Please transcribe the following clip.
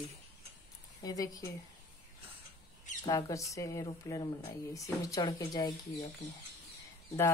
ये देखिए कागज से एरोप्लेन बनाई है, इसी में चढ़ के जाएगी अपने।